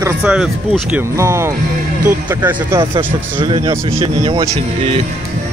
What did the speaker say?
Красавец Пушкин, но тут такая ситуация, что, к сожалению, освещение не очень и.